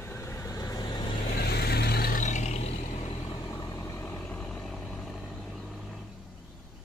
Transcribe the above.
(no speech)